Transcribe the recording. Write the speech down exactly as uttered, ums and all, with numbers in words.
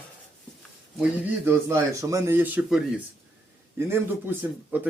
Мої відео, знає, що в мене є щепоріз. І ним, допустим, отак.